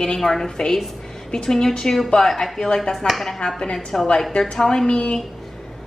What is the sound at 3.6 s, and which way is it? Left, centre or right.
A woman's voice, centre.